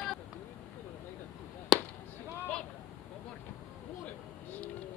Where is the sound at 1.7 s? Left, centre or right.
Centre.